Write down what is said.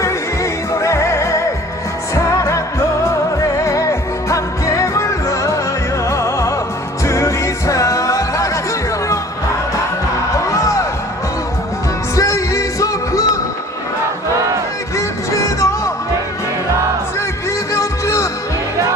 이 노래 사랑 노래 함께 불러요. 둘이서 다 같이요. Say 이석훈, Say 김진호, Say 김영준.